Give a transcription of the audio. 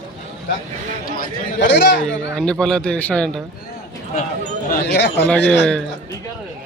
మరి అన్ని పనులు అయితే వేసినాయంట. అలాగే.